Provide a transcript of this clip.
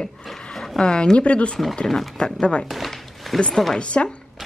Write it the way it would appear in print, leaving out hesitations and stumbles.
Не предусмотрено. Так, давай, доставайся.